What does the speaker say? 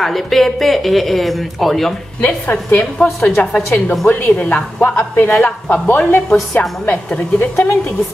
Sale, pepe e olio. Nel frattempo sto già facendo bollire l'acqua. Appena l'acqua bolle possiamo mettere direttamente gli